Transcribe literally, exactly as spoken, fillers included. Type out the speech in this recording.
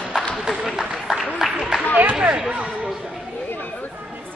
Amber.